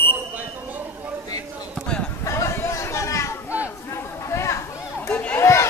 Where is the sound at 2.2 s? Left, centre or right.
Left.